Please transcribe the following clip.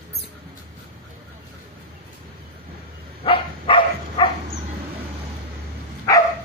(no speech)